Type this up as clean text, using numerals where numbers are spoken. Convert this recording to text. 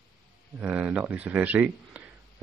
لا، ليس فيها شيء.